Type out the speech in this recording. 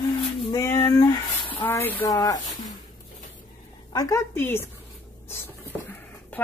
And then I got these.